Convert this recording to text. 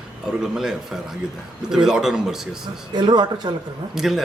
ಅವ್ರಗಳ ಮೇಲೆ FIR ಆಗಿದೆ with auto numbers. S. ಎಲ್ಲರೂ ಆಟೋ ಚಾಲಕರು? ಇಲ್ಲ.